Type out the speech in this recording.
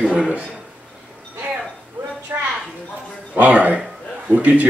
With us. Yeah, we'll try. All right. We'll get you.